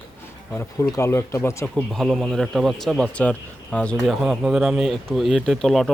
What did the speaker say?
মানে ফুল কালো একটা বাচ্চা, খুব ভালো মানের একটা বাচ্চা। বাচ্চার যদি এখন আপনাদের আমি একটু এটে তলাটা।